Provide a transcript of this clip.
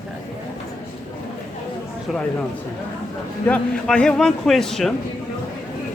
Sonra I don't. Yeah, I have one question.